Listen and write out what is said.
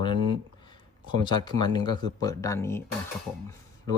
นั้น คมชัดขึ้นมาหนึ่งก็คือเปิดด้านนี้นะครับผมหรือ